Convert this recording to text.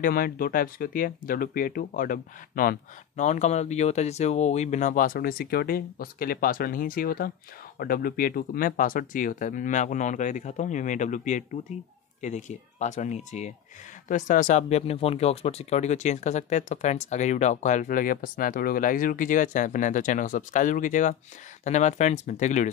हमारी दो टाइप्स की होती है, WPA2 और नॉन। नॉन का मतलब ये होता है जैसे वो हुई बिना पासवर्ड की सिक्योरिटी, उसके लिए पासवर्ड नहीं चाहिए होता, और WPA2 में पासवर्ड चाहिए होता है। मैं आपको नॉन करके दिखाता हूँ। ये मेरी WPA2 थी, ये देखिए पासवर्ड नहीं चाहिए। तो इस तरह से आप भी अपने फ़ोन की हॉटस्पॉट सिक्योरिटी को चेंज कर सकते हैं। तो फ्रेंड्स, अगर ये वीडियो आपको हेल्पफुल लगे, पसंद आए तो वीडियो को लाइक जरूर कीजिएगा, चैनल पर नए तो चैनल को सब्सक्राइब जरूर कीजिएगा। धन्यवाद फ्रेंड्स, मिलते हैं अगली वीडियो।